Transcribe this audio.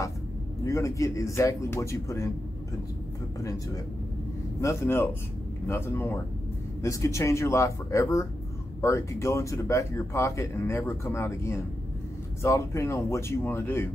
You're going to get exactly what you put into it. Nothing else, nothing more. This could change your life forever, or it could go into the back of your pocket and never come out again. It's all depending on what you want to do.